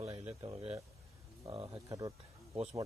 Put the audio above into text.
আহিলে তেওঁলোকে সাক্ষাতত পষ্টমৰ্টম।